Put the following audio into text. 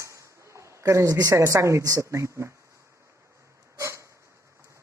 करंजी दिसायला चांगली दिसत नाही पुन्हा.